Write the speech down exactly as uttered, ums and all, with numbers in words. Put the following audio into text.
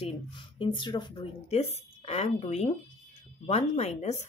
Instead of doing this, I am doing one minus.